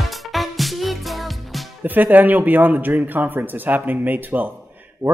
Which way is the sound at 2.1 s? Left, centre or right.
Right.